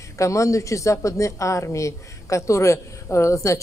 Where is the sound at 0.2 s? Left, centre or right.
Left.